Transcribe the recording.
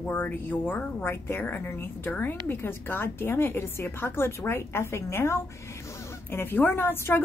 Word your right there underneath during, because god damn it, it is the apocalypse right effing now. And if you're not struggling,